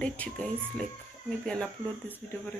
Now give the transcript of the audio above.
You guys, like, maybe I'll upload this video very.